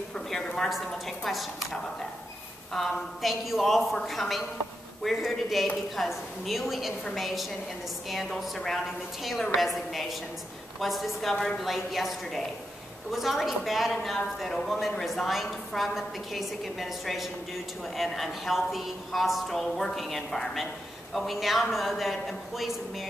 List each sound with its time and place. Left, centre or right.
0.7 s a woman's voice: centre